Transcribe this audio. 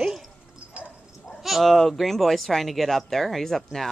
Oh, Green Boy's trying to get up there. He's up now.